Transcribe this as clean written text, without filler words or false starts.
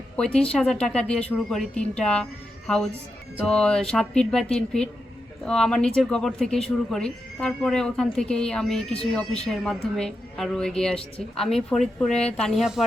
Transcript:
35,000 টাকা দিয়ে শুরু করি 3টা হাউস, তো 7 feet by 3 fit. তো আমার নিজের গোবর থেকেই শুরু করি, তারপরে ওখান থেকেই আমি কৃষি অফিসের মাধ্যমে আরও এগিয়ে আসছি। আমি ফরিদপুরে তানিয়াপাড়।